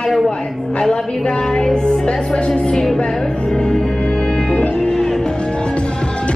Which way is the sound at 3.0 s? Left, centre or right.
Centre.